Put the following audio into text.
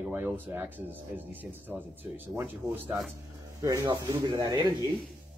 Away also acts as desensitizing too. So once your horse starts burning off a little bit of that energy,